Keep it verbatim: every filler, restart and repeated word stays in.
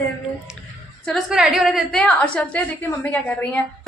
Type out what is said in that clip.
चलो इसको रेडी होने देते हैं और चलते हैं, देखते हैं मम्मी क्या कर रही हैं।